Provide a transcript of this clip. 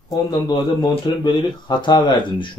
Ondan dolayı da monitörün böyle bir hata verdiğini düşünüyorum.